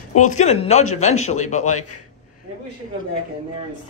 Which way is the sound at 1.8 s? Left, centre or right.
Left.